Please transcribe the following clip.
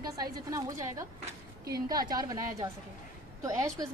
इनका साइज़ इतना हो जाएगा कि इनका अचार बनाया जा सके। तो ऐश को इस